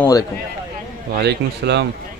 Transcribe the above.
আলাইকুম। ওয়ালাইকুম আসসালাম।